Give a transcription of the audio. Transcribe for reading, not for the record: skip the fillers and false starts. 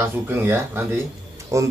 Sugeng ya nanti.